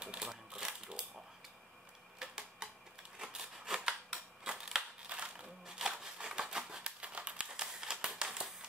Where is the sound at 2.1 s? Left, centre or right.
Centre.